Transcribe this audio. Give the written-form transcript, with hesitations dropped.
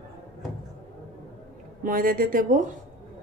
ময়দা দিয়ে দেবো।